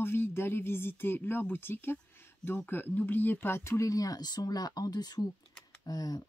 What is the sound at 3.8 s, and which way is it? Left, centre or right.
Speech, left.